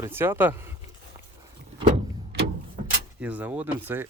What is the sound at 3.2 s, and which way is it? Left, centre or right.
Speech, centre.